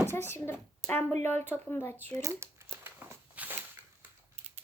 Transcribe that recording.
Şimdi ben bu LOL topunu da açıyorum.